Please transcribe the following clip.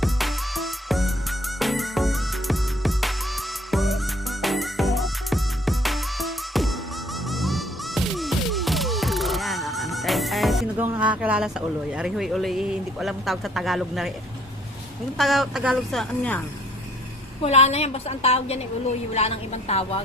Ayan, ay, sino bang nakakilala sa uloy? Arihoy uloy, eh, hindi ko alam ang tawag sa Tagalog na rin. Yung Tagalog sa kanya. Wala na yan. Basta ang tawag dyan ay uloy. Wala nang ibang tawag.